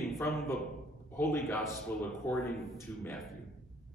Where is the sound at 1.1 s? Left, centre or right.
Centre.